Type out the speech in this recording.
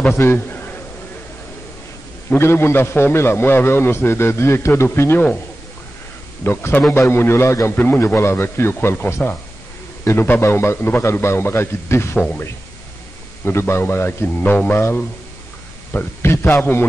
Parce que nous avons des gens formés là. Moi avec nous, c'est des directeurs d'opinion. Donc ça nous baille moun yo là, grand pile moun yo voilà avec lui, yo croit comme ça. Et nous pas ka bay un bagay qui déformé. Nous devons bay un bagay qui normal. Pita pour moun.